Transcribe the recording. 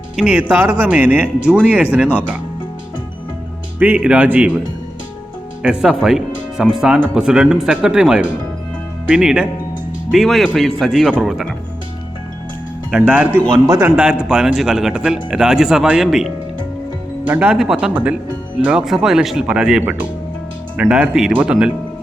ഇനി താരതമ്യേന ജൂനിയേഴ്സിനെ നോക്കാം. പി രാജീവ് SFI സംസ്ഥാന പ്രസിഡന്റും സെക്രട്ടറിയുമായിരുന്നു. പിന്നീട് ഡിവൈഎഫ്ഐയിൽ സജീവ പ്രവർത്തനം. 2009 2015 കാലഘട്ടത്തിൽ രാജ്യസഭാ MP. 2019-ൽ ലോക്സഭാ ഇലക്ഷനിൽ പരാജയപ്പെട്ടു. 2021-ൽ.